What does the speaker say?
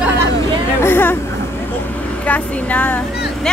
Casi nada.